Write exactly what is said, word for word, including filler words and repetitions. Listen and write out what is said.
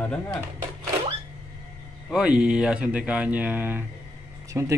Ada nggak? Oh iya, suntikannya. Suntik.